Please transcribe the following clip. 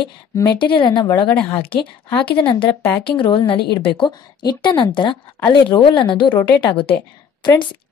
ಮೆಟೀರಿಯಲನ್ನು ಒಳಗಡೆ ಹಾಕಿದ ನಂತರ ಪ್ಯಾಕಿಂಗ್ ರೋಲ್ನಲ್ಲಿ ಇಡಬೇಕು. ಇಟ್ಟ ನಂತರ ಅಲ್ಲಿ ರೋಲ್ ಅನ್ನೋದು ರೊಟೇಟ್ ಆಗುತ್ತೆ ಫ್ರೆಂಡ್ಸ್.